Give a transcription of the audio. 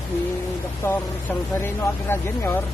Ni Dr. Solferino Agra Jr.